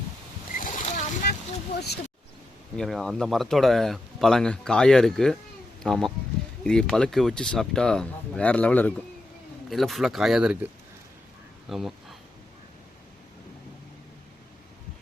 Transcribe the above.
இங்கே அந்த மரத்தோட பழங்க காயாக இருக்குது. ஆமாம், இது பழுக்க வச்சு சாப்பிட்டா வேறு லெவலில் இருக்கும். எல்லாம் ஃபுல்லாக காயாக தான் இருக்குது. ஆமாம்.